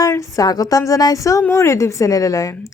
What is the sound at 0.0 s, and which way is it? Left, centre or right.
A woman's voice, left.